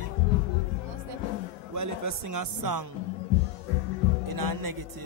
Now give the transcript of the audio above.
Most definitely. Well, if you sing a song in a negative.